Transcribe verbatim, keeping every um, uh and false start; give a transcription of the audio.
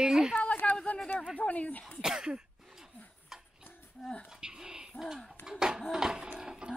I felt like I was under there for twenty seconds.